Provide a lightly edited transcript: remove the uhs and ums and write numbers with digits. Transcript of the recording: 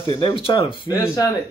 They was trying to feed. They was trying to